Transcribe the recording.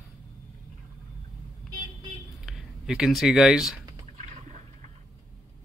You can see guys.